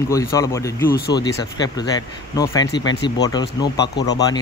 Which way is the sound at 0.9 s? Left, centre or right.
Left.